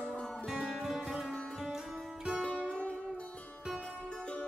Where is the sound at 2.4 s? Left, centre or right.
Centre.